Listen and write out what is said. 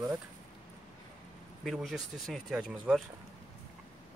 Olarak bir buji ısıtıcısına ihtiyacımız var.